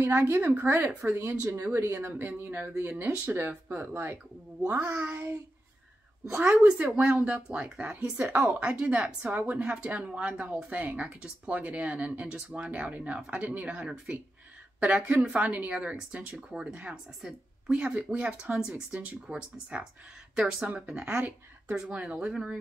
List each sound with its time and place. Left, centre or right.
0.3 s a woman's voice: right
6.2 s a woman's voice: centre